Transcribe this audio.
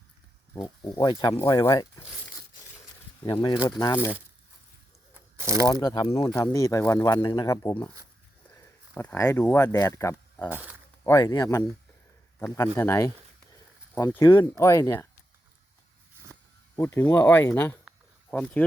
ปลูกอ้อยชำอ้อยไว้ ยังไม่รดน้ำเลย พอร้อนก็ทำนู่นทำนี่ไปวันๆหนึ่งนะครับ ผม ก็ถ่ายให้ดูว่าแดดกับ อ้อยเนี่ยมัน สำคัญแค่ไหน ความชื้นอ้อยเนี่ย พูดถึงว่าอ้อยนะ ความชื้น